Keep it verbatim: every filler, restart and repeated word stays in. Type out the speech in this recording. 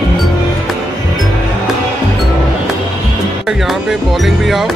यहाँ पे बॉलिंग भी आप।